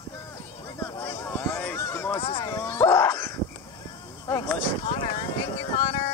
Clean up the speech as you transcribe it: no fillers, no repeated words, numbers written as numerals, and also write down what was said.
Nice. Come on, Cisco. Connor. Thank you, Connor.